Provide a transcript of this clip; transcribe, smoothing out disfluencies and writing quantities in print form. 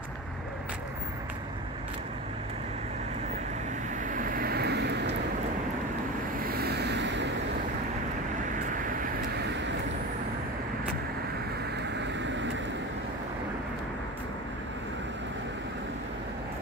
(no speech)